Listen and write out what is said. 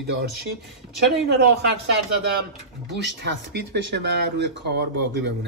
دارچین. چرا اینا رو آخر سر زدم؟ بوش تثبیت بشه و روی کار باقی بمونه.